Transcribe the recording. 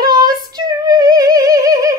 Us dream.